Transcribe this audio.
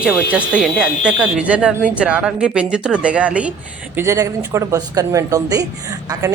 వచ్చేస్తాయండి. అంతేకాదు విజయనగరం నుంచి రావడానికి పెందుర్తిలో దిగాలి. విజయనగరం నుంచి కూడా బస్సు కన్వెంట్ ఉంది. అక్కడి.